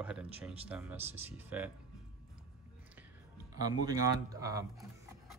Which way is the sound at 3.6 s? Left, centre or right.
Centre.